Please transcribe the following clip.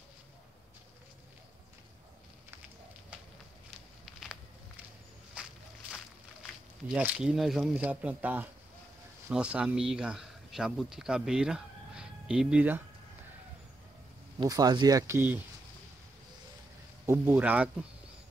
E aqui nós vamos já plantar nossa amiga jabuticabeira híbrida. Vou fazer aqui o buraco.